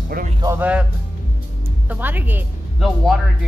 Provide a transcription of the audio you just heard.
What do we call that? The Watergate. The Watergate.